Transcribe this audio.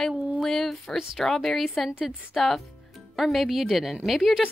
I live for strawberry scented stuff. Or maybe you didn't. Maybe you're just